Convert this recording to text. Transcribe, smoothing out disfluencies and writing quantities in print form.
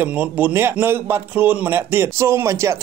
ចំនួន4នាក់ នៅបាត់ខ្លួនម្នាក់ទៀត។ សូមបញ្ជាក់។